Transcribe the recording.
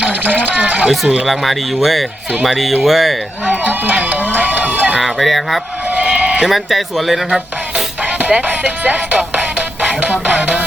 เฮ้ยสูตรกำลังมาดีอยู่เว้ยสูตรมาดีอยู่เว้ย ไปแดงครับไม่มั่นใจสวนเลยนะครับ Bet successful. แล้วตอนบ่ายมา